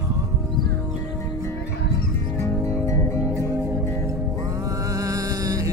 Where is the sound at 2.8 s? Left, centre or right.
Left.